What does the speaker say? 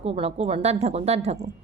করবো না, করবো না, দাঁত ঢাকো, দাঁত ঢাকো।